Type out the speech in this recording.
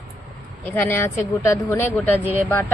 এখানে আছে গোটা ধনে, গোটা জিরে বাটা।